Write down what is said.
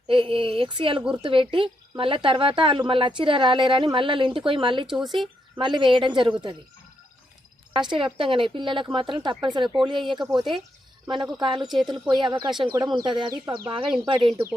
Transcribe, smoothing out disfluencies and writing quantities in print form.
ఎక్సిఎల్ గుర్తు పెట్టి మళ్ళీ తర్వాత వాళ్ళు మళ్ళీ వచ్చిరా రాలేరా అని మళ్ళీ వాళ్ళ ఇంటికి పోయి మళ్ళీ చూసి మళ్ళీ వేయడం జరుగుతుంది. రాష్ట్ర వ్యాప్తంగానే పిల్లలకు మాత్రం తప్పనిసరి పోలియో వేయకపోతే మనకు కాళ్ళు చేతులు పోయే అవకాశం కూడా ఉంటుంది. అది బాగా ఇంపార్టెంట్.